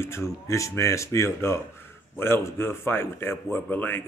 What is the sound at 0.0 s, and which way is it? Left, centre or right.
Speech, left.